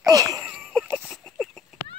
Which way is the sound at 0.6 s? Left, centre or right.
Centre.